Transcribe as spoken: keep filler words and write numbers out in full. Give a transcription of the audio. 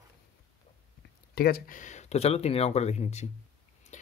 ঠিক আছে? তো চলো, তিনের অঙ্কটা দেখে নিচ্ছি।